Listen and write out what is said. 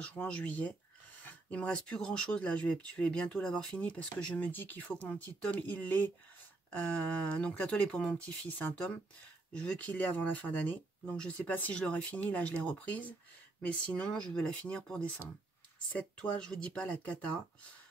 Juin, juillet. Il me reste plus grand chose là, je vais bientôt l'avoir fini parce que je me dis qu'il faut que mon petit Tom, il l'ait. Donc la toile est pour mon petit-fils, hein, Tom. Je veux qu'il l'ait avant la fin d'année. Donc je sais pas si je l'aurai fini, là je l'ai reprise. Mais sinon, je veux la finir pour décembre. Cette toile, je vous dis pas la cata.